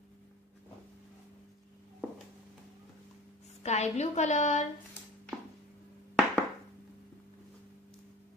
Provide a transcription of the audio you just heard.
Sky blue color.